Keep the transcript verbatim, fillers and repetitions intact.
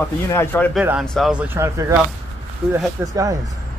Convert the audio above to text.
The unit I try to bid on, so I was like trying to figure out who the heck this guy is.